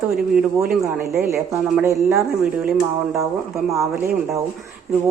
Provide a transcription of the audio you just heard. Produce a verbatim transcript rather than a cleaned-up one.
ഒരു വീട് പോലും കാണില്ല, ഇല്ലേ? അപ്പം നമ്മുടെ എല്ലാവരുടെയും വീടുകളിൽ മാവുണ്ടാവും. അപ്പം മാവിലയും ഉണ്ടാവും. ഇതുപോലെ.